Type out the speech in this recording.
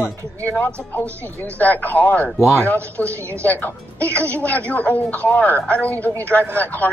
You're not supposed to use that car. Why? You're not supposed to use that car. Because you have your own car. I don't need to be driving that car.